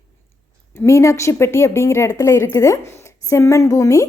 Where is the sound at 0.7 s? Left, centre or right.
Left.